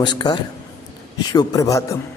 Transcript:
नमस्कार, सुप्रभातम।